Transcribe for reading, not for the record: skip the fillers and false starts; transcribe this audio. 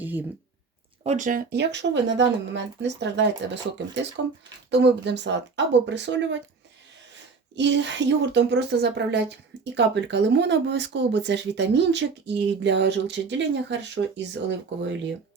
Гімн. Отже, якщо ви на даний момент не страждаєте високим тиском, то ми будемо салат або присолювати, і йогуртом просто заправляти, і капелька лимона обов'язково, бо це ж вітамінчик, і для желчевыделения хорошо, і з оливковою олією.